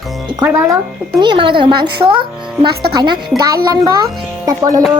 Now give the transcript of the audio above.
করবা হলো তুমি আমার জন্য মাংস, মাছ তো খাই না, ডাল আনবা, তারপর হলো।